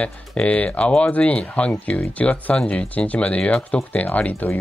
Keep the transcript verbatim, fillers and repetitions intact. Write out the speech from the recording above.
えー、アワーズイン阪急いちがつさんじゅういちにちまで予約特典ありとい